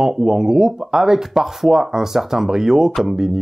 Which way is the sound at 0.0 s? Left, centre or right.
Centre.